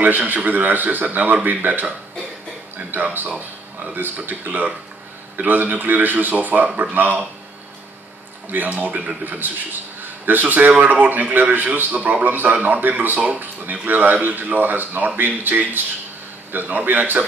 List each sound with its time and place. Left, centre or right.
0.0 s a man's voice: right
2.9 s a man's voice: right
8.5 s a man's voice: right